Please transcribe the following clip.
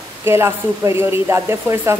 Que la superioridad de fuerzas.